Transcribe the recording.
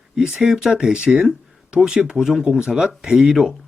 이 세입자 대신 도시보존공사가 대의로